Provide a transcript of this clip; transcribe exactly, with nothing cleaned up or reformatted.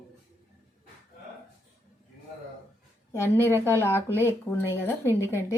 అన్ని రకాల ఆకులే ఎక్కువ ఉన్నాయి కదా పిండి కంటే.